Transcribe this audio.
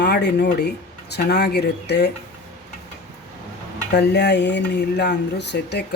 ಮಾಡಿ ನೋಡಿ, ಚೆನ್ನಾಗಿರುತ್ತೆ. ಪಲ್ಯ ಏನು ಇಲ್ಲ ಅಂದರೂ ಸಹಿತ.